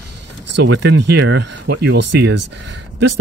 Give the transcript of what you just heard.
So within here, what you will see is this.